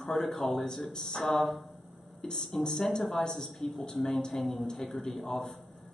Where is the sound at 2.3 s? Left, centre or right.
Centre.